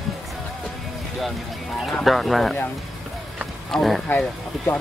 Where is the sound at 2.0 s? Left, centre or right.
Centre.